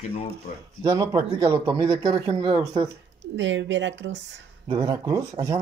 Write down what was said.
Que no lo practica. Ya no practica el otomí. ¿De qué región era usted? De Veracruz. ¿De Veracruz? Allá.